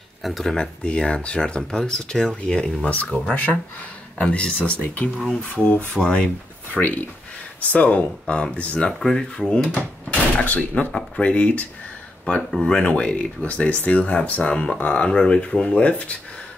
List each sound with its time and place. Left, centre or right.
0.2 s speech: centre
0.6 s speech: left
3.1 s speech: left
4.2 s speech: centre
6.8 s speech: left; by 9.6 s centre
9.8 s speech: left
12.8 s speech: left